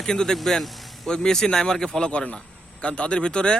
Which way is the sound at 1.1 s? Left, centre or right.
Centre.